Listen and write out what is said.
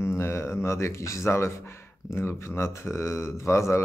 nad jakiś zalew lub nad dwa zalewy.